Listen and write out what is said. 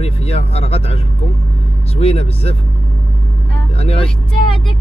الريفية راه غتعجبكم، زوينة بزاف. يعني حتى هذاك.